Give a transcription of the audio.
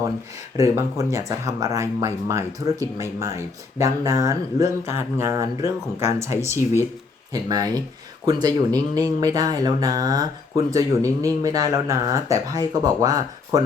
หรือบางคนอยากจะทำอะไรใหม่ๆ ธุรกิจใหม่ๆ ดังนั้นเรื่องการงานเรื่องของการใช้ชีวิต เห็นไหม คุณจะอยู่นิ่งๆไม่ได้แล้วนะ คุณจะอยู่นิ่งๆไม่ได้แล้วนะ แต่ไพ่ก็บอกว่าคน